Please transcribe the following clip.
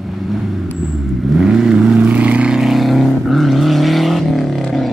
(no speech)